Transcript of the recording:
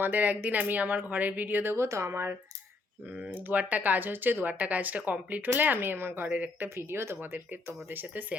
তোমাদের একদিন আমি আমার ঘরের ভিডিও দেবো। তো আমার দুয়ারটা কাজ হচ্ছে, দুয়ারটা কাজটা কমপ্লিট হলে আমি আমার ঘরের একটা ভিডিও তোমাদের সাথে শেয়ার।